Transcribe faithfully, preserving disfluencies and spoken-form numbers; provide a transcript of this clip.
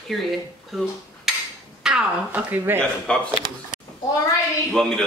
Period. Pooh. Ow. Okay, bet. You got some popsicles? Alrighty. You want me to